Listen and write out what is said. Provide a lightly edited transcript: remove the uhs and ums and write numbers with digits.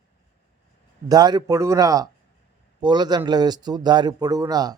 దారి పొడవునా పూలదండలు వేస్తూ, దారి పొడవునా.